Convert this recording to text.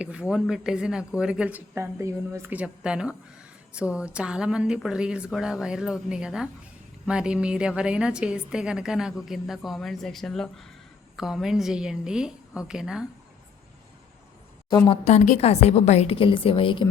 ఇక ఫోన్ పెట్టేసి నా కోరికలు చిట్టా అంతా యూనివర్స్కి చెప్తాను. సో చాలామంది ఇప్పుడు రీల్స్ కూడా వైరల్ అవుతుంది కదా, మరి మీరు ఎవరైనా చేస్తే కనుక నాకు కింద కామెంట్ సెక్షన్లో కామెంట్ చేయండి, ఓకేనా? సో మొత్తానికి కాసేపు బయటికి వెళ్ళి శివయ్యకి.